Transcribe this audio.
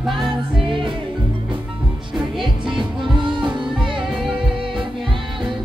Passé, je connais.